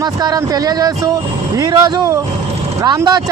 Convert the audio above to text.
నమస్కారం తెలియజేస్తూ ఈరోజు రామ్దాస్.